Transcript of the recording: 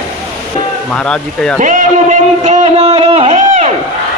महाराज जी का बोल बम का नारा है।